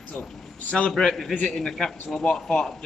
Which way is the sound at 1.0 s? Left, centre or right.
Centre.